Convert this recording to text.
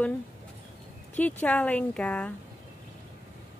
Cicalengka.